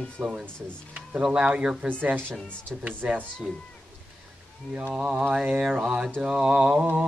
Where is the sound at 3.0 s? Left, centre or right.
Right.